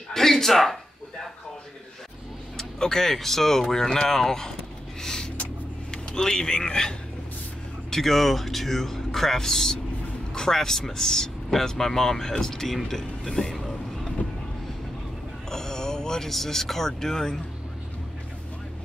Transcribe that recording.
Pizza! Okay, so we are now leaving to go to Craftsmas, as my mom has deemed it the name of. What is this card doing?